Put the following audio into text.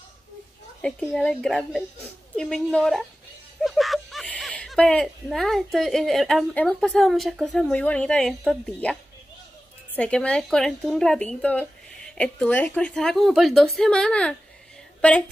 Es que ya es grande y me ignora. Pues nada, hemos pasado muchas cosas muy bonitas en estos días. Sé que me desconecté un ratito. Estuve desconectada como por 2 semanas. Pero es